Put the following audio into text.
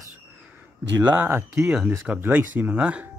De lá aqui, ó, nesse cabo de lá em cima lá.